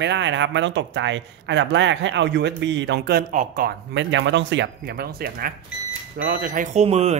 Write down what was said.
ไม่ได้นะครับ ไม่ต้องตกใจ อันดับแรกให้เอา USB dongle ออกก่อนยังไม่ต้องเสียบยังไม่ต้องเสียบนะ แล้วเราจะใช้คู่มือ